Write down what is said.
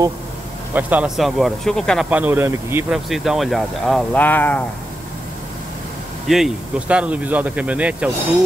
A instalação agora. Deixa eu colocar na panorâmica aqui para vocês darem uma olhada. Ah lá! E aí, gostaram do visual da caminhonete? Altura?